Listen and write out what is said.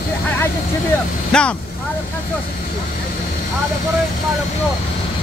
العيش الكبير. نعم. هذا ب 65. هذا فرن مال طيور.